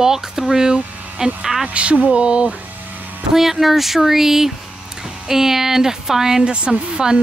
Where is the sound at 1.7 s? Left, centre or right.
Right.